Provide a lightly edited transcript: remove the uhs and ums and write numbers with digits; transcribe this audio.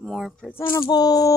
More presentable.